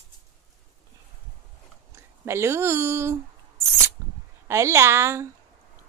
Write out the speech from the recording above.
Balú. Hola.